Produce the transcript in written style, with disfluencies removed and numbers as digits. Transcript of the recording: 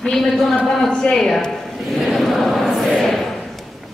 Ми ме тона панацея.